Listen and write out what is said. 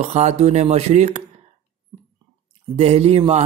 Khatoon Mashriq Delhi.